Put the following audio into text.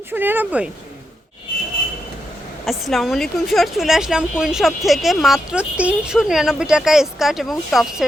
399। আসসালামু আলাইকুম স্যার, চলে আসলাম কুইন শপ থেকে। মাত্র 399 টাকায় স্কার্ট এবং টপসের।